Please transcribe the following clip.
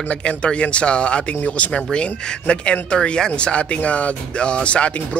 Nag-enter yan sa ating mucous membrane, nag-enter yan sa ating.